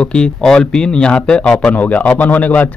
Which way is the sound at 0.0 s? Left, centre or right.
Centre.